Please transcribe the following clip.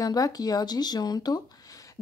Aqui, ó, de junto.